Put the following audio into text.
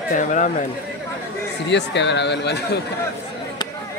Cameraman, serious cameraman वाला।